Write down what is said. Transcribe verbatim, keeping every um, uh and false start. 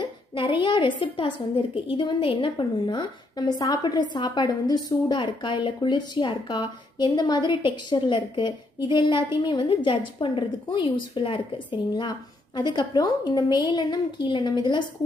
நிறையா ரெசிப்டாஸ் வந்து இருக்குது. இது வந்து என்ன பண்ணுன்னா நம்ம சாப்பிட்ற சாப்பாடு வந்து சூடாக இருக்கா இல்லை குளிர்ச்சியாக இருக்கா, எந்த மாதிரி டெக்ஸ்சரில் இருக்குது, இது எல்லாத்தையுமே வந்து ஜட்ஜ் பண்ணுறதுக்கும் யூஸ்ஃபுல்லாக இருக்குது. சரிங்களா? அதுக்கப்புறம் இந்த மேலெண்ணம் கீழெண்ணம் இதெல்லாம் ஸ்கூல்.